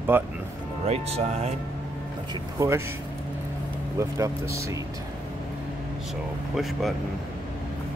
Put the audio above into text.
Button on the right side that you push, lift up the seat. So push button.